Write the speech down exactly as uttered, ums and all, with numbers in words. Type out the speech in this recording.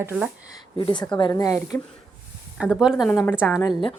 ആയിട്ടുള്ള വീഡിയോസൊക്കെ വരുന്നതായിരിക്കും. അതുപോലെ തന്നെ നമ്മുടെ ചാനലിൽ.